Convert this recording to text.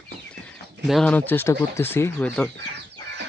দেখানোর চেষ্টা করতেছি ওয়েদার।